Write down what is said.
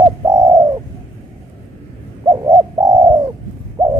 (no speech)